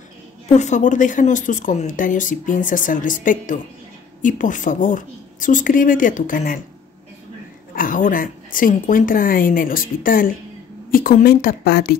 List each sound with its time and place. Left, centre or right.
0.5 s speech: left
7.7 s speech: left